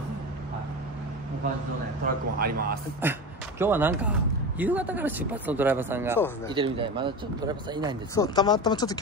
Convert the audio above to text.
はい、こんな感じのね、トラックもあります。今日はなんか夕方から出発のドライバーさんがいてるみたい。まだちょっとドライバーさんいないんです。そう、たまたまちょっと。